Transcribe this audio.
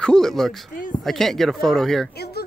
Cool it looks. I can't get a photo here.